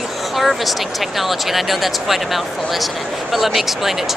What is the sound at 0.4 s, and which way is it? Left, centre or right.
Speech, centre.